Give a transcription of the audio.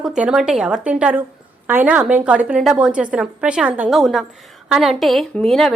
తినమంటే ఎవరు తింటారు? అయినా మేము కడుపు నిండా భోంచేస్తున్నాం, ప్రశాంతంగా ఉన్నాం అని అంటే మీనా.